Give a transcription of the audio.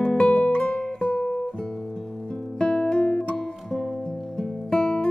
(no speech)